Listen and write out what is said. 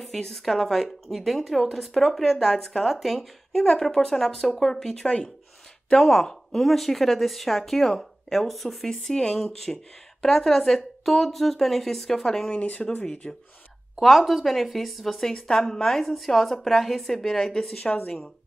Benefícios que ela vai, e dentre outras propriedades que ela tem, e vai proporcionar pro seu corpício aí. Então, ó, uma xícara desse chá aqui, ó, é o suficiente para trazer todos os benefícios que eu falei no início do vídeo. Qual dos benefícios você está mais ansiosa para receber aí desse chazinho?